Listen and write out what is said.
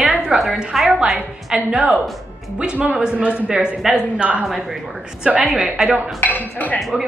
Throughout their entire life and know which moment was the most embarrassing. That is not how my brain works. So anyway, I don't know. Okay. Okay,